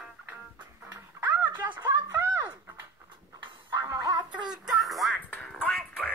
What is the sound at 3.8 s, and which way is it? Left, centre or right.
Music, right.